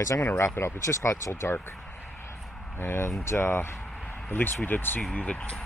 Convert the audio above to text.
Guys, I'm going to wrap it up. It just got so dark. And at least we did see the